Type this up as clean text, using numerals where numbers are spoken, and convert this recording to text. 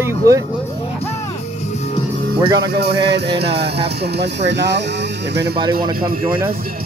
You good? We're gonna go ahead and have some lunch right now. If anybody want to come join us.